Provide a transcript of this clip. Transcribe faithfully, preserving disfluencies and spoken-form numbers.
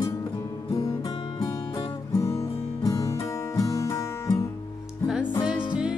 Nasceste.